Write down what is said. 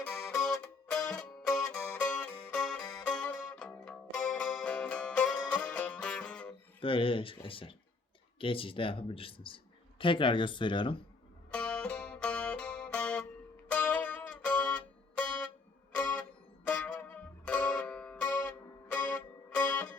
Böyle arkadaşlar. Geçiş de yapabilirsiniz. Tekrar gösteriyorum.